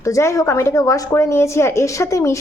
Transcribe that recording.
তো যাই হোক, আমি এটাকে ওয়াশ করে নিয়েছি। আর এর সাথে মিশিয়ে